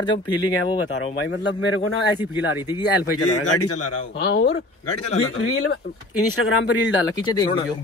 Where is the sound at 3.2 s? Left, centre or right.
Left.